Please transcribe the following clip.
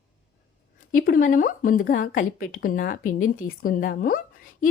ఇప్పుడు మనము ముందుగా కలిపి పెట్టుకున్న పిండిని తీసుకుందాము. ఈ